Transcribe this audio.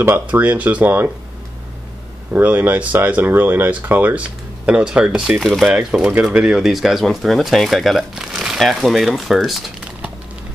About 3 inches long. Really nice size and really nice colors. I know it's hard to see through the bags, but we'll get a video of these guys once they're in the tank. I gotta acclimate them first.